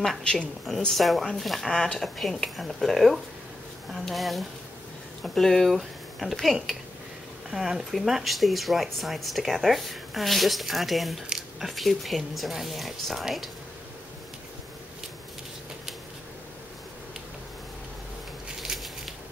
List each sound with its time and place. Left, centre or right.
0.2 s a woman's voice: centre
0.7 s speech: centre
18.6 s a sound: centre